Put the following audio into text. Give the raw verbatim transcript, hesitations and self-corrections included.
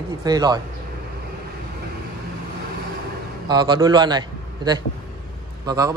Thì phê rồi. À, có đôi loa này đây, báo cáo.